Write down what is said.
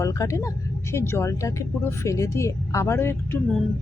কাটে না, সেই জলটাকে পুরো ফেলে দিয়ে আবারও একটু নুন।